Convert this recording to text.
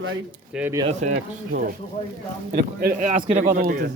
Kerry আছে 100। আজকে এটা কত বলতেছে?